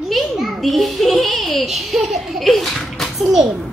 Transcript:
Hindi. Slim.